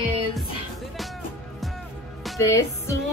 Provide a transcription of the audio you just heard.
Is this